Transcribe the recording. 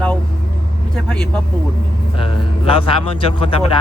เราไม่ใช่พระอิฐพระปูน เออเราสามัญชนคนธรรมดา